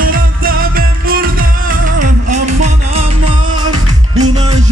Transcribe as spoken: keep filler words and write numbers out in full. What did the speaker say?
Orada ben burada, aman aman. Buna.